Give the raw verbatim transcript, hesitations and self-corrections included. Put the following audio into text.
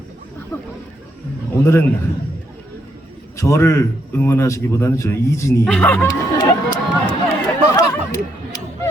오늘은 저를 응원하시기보다는 저 이진이.